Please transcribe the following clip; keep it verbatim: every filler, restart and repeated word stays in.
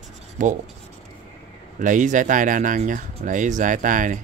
Bộ lấy dái tai đa năng nhá, lấy dái tai này.